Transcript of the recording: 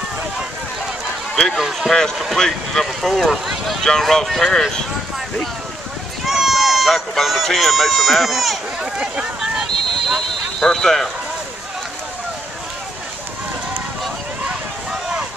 Victim's pass complete to number 4, John Ross Parrish. Tackled by number 10, Mason Adams. First down.